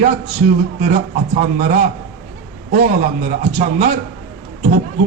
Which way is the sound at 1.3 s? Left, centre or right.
Right.